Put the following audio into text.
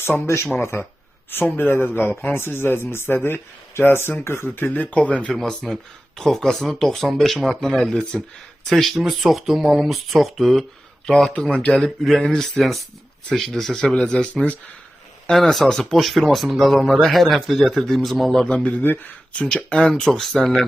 95 manata. Son bir ədəd qalıb. Hansı izləyicimiz istədi, gəlsin 40 litrlik Koven firmasının duxovkasını 95 manatdan əldə etsin. Çeşidimiz çoxdur, malımız çoxdur. Rahatlıqla gəlib ürəyiniz istəyən çeşidi seçə biləcəksiniz. Ən əsası Bosch firmasının qazanları hər həftə gətirdiyimiz mallardan biridir. Çünki ən çox istənilən.